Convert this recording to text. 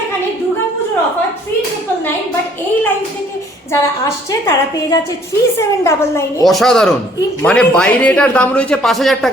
এখানে দুর্গাপুজোর offer 3999, but এই লাইভ থেকে যারা আসছে তারা পেয়ে যাচ্ছে 3799। অসাধারণ, মানে বাইরে এটার দাম রয়েছে 5000 টাকা।